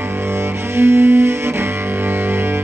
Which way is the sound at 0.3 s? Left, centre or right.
Right.